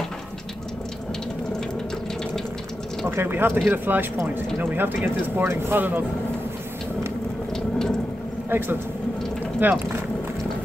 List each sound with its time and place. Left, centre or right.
3.1 s speech: right
8.5 s speech: right